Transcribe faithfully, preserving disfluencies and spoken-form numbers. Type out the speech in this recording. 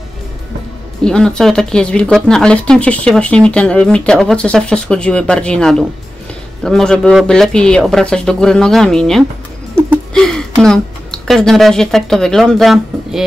I ono całe takie jest wilgotne, ale w tym cieście właśnie mi, ten, mi te owoce zawsze schodziły bardziej na dół. To może byłoby lepiej je obracać do góry nogami, nie? No, w każdym razie tak to wygląda.